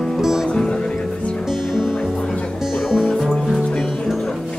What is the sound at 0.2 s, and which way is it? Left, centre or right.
Music, centre.